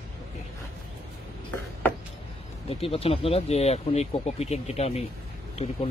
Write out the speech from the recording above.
দেখতেই পাচ্ছেন আপনারা যে এখন এই কোকোপিটের যেটা আমি তৈরি করলাম।